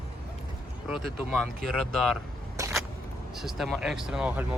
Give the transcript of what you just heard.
Протитуманки, радар, система екстреного гальмування.